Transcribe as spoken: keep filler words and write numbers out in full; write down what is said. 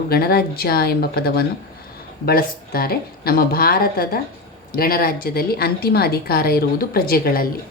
ಗಣರಾಜ್ಯ ಎಂಬ ಪದವನ್ನು ಬಳಸುತ್ತಾರೆ. ನಮ್ಮ ಭಾರತದ ಗಣರಾಜ್ಯದಲ್ಲಿ ಅಂತಿಮ ಅಧಿಕಾರ ಇರುವುದು ಪ್ರಜೆಗಳಲ್ಲಿ.